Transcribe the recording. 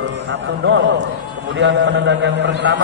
1-0. Kemudian penendang yang pertama.